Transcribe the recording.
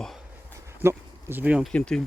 No, z wyjątkiem tych.